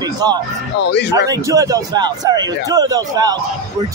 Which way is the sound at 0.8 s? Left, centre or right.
Left.